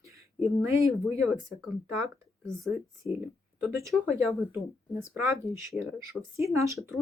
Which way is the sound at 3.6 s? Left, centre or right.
Centre.